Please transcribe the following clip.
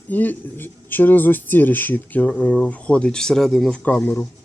І через ось ці решітки входить всередину в камеру.